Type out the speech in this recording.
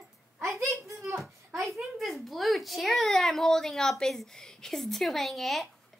I think this blue chair that I'm holding up is doing it.